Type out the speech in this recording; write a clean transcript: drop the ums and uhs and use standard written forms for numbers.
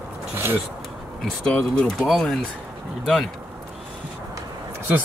You just install the little ball ends and you're done. So